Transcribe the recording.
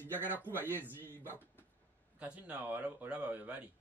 Njagala kuba yeziba. Kati nno olaba we bali.